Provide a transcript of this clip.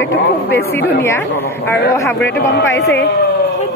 খুব বেছি ধুনীয়া আৰু অহাবোৰেতো গম পাইছেই।